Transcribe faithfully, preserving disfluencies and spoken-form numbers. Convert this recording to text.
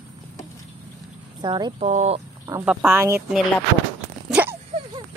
Sorry po. Ang papangit nila po.